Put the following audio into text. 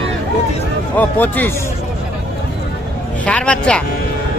ও 25। ষাঁড় বাচ্চা।